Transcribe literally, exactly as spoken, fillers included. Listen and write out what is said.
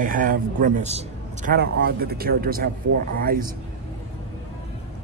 I have Grimace. It's kind of odd that the characters have four eyes.